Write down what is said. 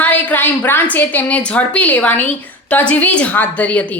Crime બ્રાન્ચે તેમને ઝડપી લેવાની તજવીજ હાથ ધરી હતી.